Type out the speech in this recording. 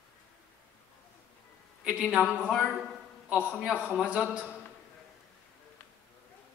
এটি নামঘৰ অসমীয়া সমাজত।